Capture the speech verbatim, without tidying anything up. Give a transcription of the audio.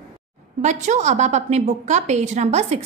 बच्चों, अब आप अपने बुक का page number six.